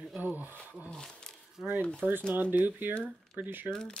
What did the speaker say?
Oh. All right, first non-dupe here, pretty sure.